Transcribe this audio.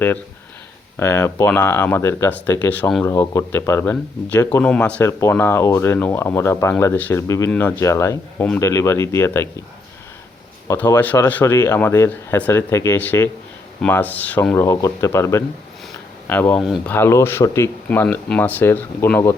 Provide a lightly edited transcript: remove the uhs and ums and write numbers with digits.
পোনা আমাদের কাছ থেকে সংগ্রহ করতে পারবেন। যে কোনো মাছের পোনা ও রেণু আমরা বাংলাদেশের বিভিন্ন জেলায় হোম ডেলিভারি দিয়ে থাকি, অথবা সরাসরি আমাদের হ্যাচারি থেকে এসে মাছ সংগ্রহ করতে পারবেন এবং ভালো সঠিক মাছের গুণগত।